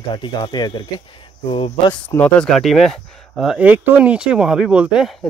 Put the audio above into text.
घाटी कहाँ पे है करके। तो बस नौतस घाटी में एक तो नीचे वहाँ भी बोलते हैं।